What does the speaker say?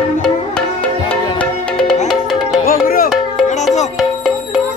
ଓ ଗୁରୁ, ଏଟା ଆସ।